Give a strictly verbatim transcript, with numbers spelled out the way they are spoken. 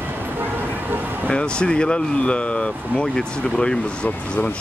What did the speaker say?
يا سيدي جلال في مواجهة سيدي إبراهيم بالظبط زي ما أنتم.